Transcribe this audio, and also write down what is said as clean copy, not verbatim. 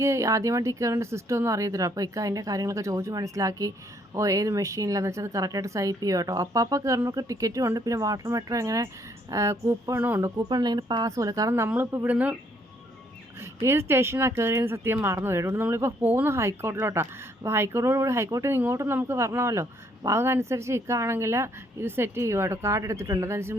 ആദ്യമായിട്ട് ഈ കയറേണ്ട സിസ്റ്റം ഒന്നും അറിയത്തില്ല. അപ്പോൾ ഇക്ക അതിന്റെ കാര്യങ്ങളൊക്കെ ചോദിച്ച് മനസ്സിലാക്കി, ഏത് മെഷീനിലാണെന്ന് വെച്ചാൽ അത് കറക്റ്റായിട്ട് സ്വൈപ്പ് ചെയ്യും കേട്ടോ. അപ്പം കയറുന്നവർക്ക് ടിക്കറ്റും ഉണ്ട്. പിന്നെ വാട്ടർ മെട്രോ എങ്ങനെ കൂപ്പണും ഉണ്ട്. കൂപ്പൺ അല്ലെങ്കിൽ പാസ് പോലെ. കാരണം നമ്മളിപ്പോൾ ഇവിടുന്ന് ഏത് സ്റ്റേഷനാണ് കയറിയെന്ന് സത്യം മറന്നു പോയി. അതുകൊണ്ട് നമ്മളിപ്പോൾ പോകുന്ന ഹൈക്കോർട്ടിലോട്ടാണ്. അപ്പോൾ ഹൈക്കോർട്ടിലോട് കൂടി ഹൈക്കോർട്ടിൽ നിന്ന് ഇങ്ങോട്ടും നമുക്ക് വരണമല്ലോ. അപ്പോൾ അതനുസരിച്ച് ഇക്ക ആണെങ്കിൽ ഇത് സെറ്റ് ചെയ്യുക കേട്ടോ. കാർഡ് എടുത്തിട്ടുണ്ട്. അതനുസരിച്ച്.